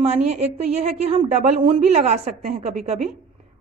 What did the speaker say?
मानिए, एक तो ये है कि हम डबल ऊन भी लगा सकते हैं कभी कभी।